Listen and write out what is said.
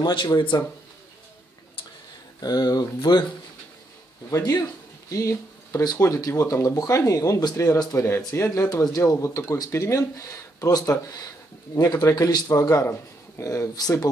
Замачивается в воде и происходит его там набухание, он быстрее растворяется. Я для этого сделал вот такой эксперимент. Просто некоторое количество агара всыпал.